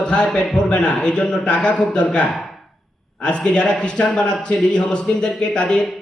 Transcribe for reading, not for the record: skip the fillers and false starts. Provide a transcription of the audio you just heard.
কথায় পেট ভরবে না, এই জন্য টাকা খুব দরকার। আজকে যারা খ্রিস্টান বানাচ্ছে নিরীহ মুসলিমদেরকে, তাদের